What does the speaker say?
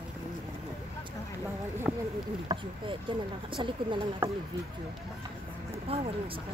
Bawal yan i-video. Kaya dyan na lang, sa likod na lang natin i-video. Bawal nga sa.